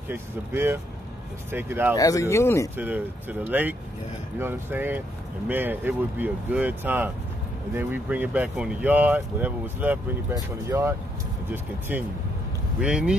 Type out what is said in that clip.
Cases of beer. Let's take it out as a unit to the lake. Yeah. You know what I'm saying? And man, it would be a good time. And then we bring it back on the yard. Whatever was left, bring it back on the yard and just continue. We didn't need.